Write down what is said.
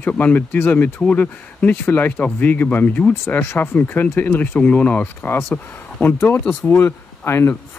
Ob man mit dieser Methode nicht vielleicht auch Wege beim Jutz erschaffen könnte in Richtung Lonauer Straße. Und dort ist wohl eine